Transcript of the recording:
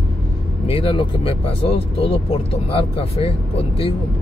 Mira lo que me pasó, todo por tomar café contigo.